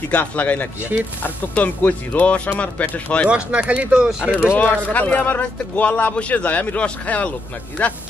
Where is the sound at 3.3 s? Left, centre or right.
Right.